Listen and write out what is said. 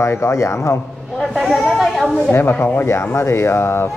Coi có giảm không? Nếu mà không có giảm thì.